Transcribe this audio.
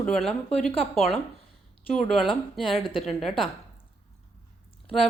ചൂടുവെള്ളം ഇപ്പോൾ ഒരു കപ്പോളം ചൂടുവെള്ളം ഞാൻ എടുത്തിട്ടുണ്ട് കേട്ടോ. റവ.